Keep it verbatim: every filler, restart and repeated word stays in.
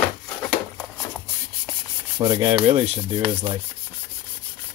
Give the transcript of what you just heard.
What a guy really should do is like